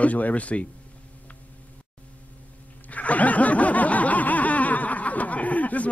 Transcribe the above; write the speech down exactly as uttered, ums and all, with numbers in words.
You'll ever see. This